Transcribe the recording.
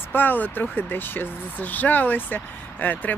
Спало, трохи дещо зжалося. Треба.